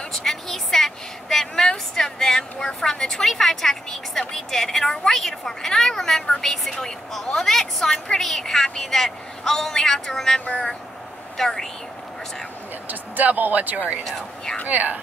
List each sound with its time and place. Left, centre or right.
0.1 s vehicle: centre
2.0 s a woman's voice: centre
12.8 s speech: right